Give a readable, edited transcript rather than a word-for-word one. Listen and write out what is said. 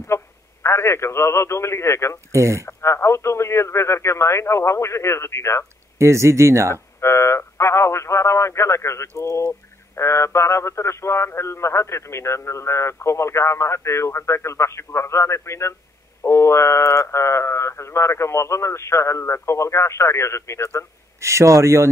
Her êkin, Zaza Dumilî êkin. Ew Dumilî li vê derkê mayîn ew hemû ji Êzidî ne. Êzidî ne. A hejmara wan gelek e ji ku barabitir ji wan li Mehetê dimînin, li komelgeha Mehetê û hindek li Behşîk û Behzanê dimînin û hejmareke mezin li komelgeha Şariye jî dimînitin. Şariya.